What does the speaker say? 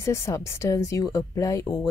It's a substance you apply over.